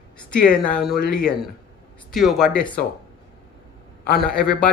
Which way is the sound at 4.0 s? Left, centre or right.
Left.